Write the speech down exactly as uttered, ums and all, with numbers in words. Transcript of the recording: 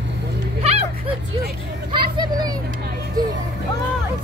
How could you possibly do that? Oh, it's